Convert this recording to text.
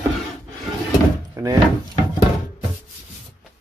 And then